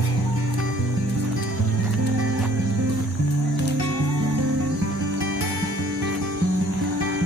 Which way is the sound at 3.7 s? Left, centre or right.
Right.